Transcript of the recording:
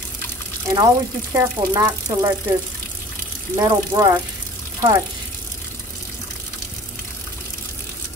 And always be careful not to let this metal brush touch.